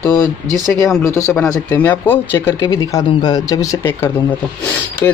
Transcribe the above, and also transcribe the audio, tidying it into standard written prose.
तो जिससे कि हम ब्लूटूथ से बना सकते हैं। मैं आपको चेक करके भी दिखा दूंगा जब इसे पैक कर दूंगा। तो ये।